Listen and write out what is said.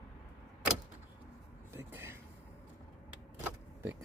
Pyk. Pyk.